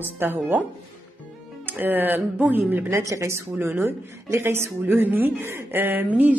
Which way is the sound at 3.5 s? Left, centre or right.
Right.